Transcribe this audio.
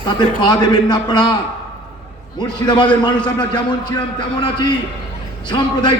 তাতে পা দেবেন না আপনারা। মুর্শিদাবাদের মানুষ আমরা যেমন ছিলাম তেমন আছি। সাম্প্রদায়িক।